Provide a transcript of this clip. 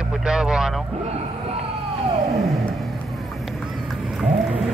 Puchado.